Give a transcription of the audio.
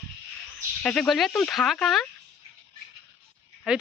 ऐसे गोलू भैया तुम था कहाँ? अभी।